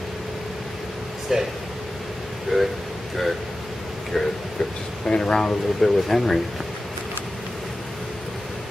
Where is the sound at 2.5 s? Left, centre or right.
Centre.